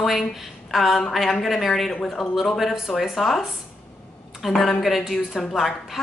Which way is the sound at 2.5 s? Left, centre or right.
Centre.